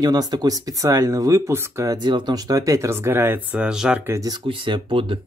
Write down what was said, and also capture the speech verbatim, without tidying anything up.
У нас такой специальный выпуск. Дело в том, что опять разгорается жаркая дискуссия под